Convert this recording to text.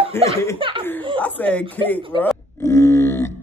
I said kick, bro.